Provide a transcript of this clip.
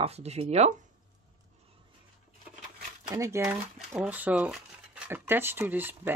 After the video. And again, also attached to this.